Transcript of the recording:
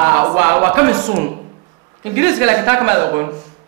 Waa coming soon Ingiriiska, laakiin taa kamaad aqoon.